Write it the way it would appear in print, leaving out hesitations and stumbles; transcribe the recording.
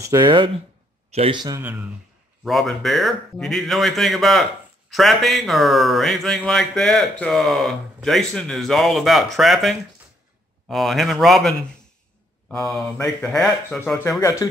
Homestead, Jason and Robin Bear. If you need to know anything about trapping or anything like that, Jason is all about trapping. Him and Robin make the hats. That's what I'm saying. We got two